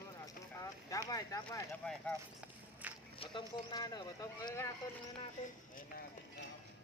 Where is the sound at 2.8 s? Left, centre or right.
Centre.